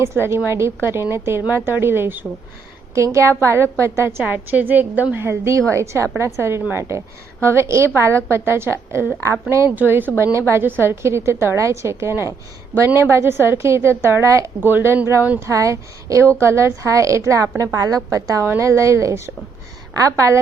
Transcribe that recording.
સ્લરીમાં deep કરીને તેલમાં તળી લઈશું, કેમ કે આ પાલક પત્તા ચાટ છે જે એકદમ હેલ્ધી હોય છે આપણા શરીર માટે. હવે એ પાલક પત્તા આપણે જોઈશું બંને બાજુ સરખી રીતે તળાય છે કે નહીં. બંને બાજુ સરખી રીતે તળાય, ગોલ્ડન બ્રાઉન થાય, એવો કલર થાય એટલે આપણે પાલક પત્તાઓને લઈ લઈશું. આ પાલક.